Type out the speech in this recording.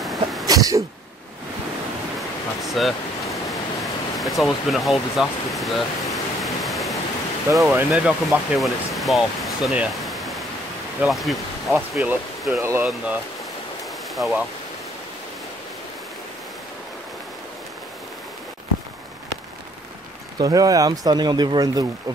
It's almost been a whole disaster today. But don't worry, maybe I'll come back here when it's more sunnier. I'll have to be doing it alone though. Oh well. So here I am standing on the other end of